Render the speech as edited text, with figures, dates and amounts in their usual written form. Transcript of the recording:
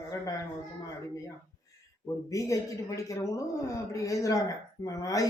2000 வருஷமாக அடிமையாக. ஒரு பிஹெச்டி படிக்கிறவங்களும் அப்படி எழுதுகிறாங்க. நாய்.